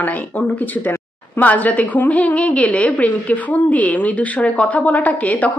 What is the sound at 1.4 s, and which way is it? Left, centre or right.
A woman's voice, left.